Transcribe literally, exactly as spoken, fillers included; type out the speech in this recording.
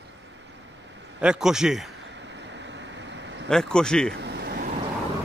Eccoci. Eccoci.